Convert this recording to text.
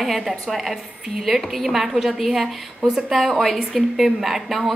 है, that's why I feel it कि ये मैट हो जाती है। हो सकता है ऑयली स्किन पे मैट ना हो।